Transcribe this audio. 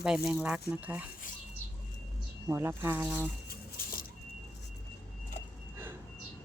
ใบแมงลักนะคะ โหระพาเรา